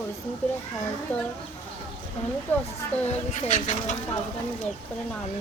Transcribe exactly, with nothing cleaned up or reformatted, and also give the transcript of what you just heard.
পরিশ্রম করে খাওয়াইতো। এখন একটু অসুস্থ হয়ে গেছে, এর জন্য কাজ কামে যাইতে পারে না। আমি।